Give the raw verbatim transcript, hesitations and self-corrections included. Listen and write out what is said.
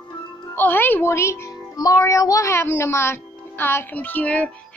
Oh, hey, Woody. Mario, what happened to my uh, computer?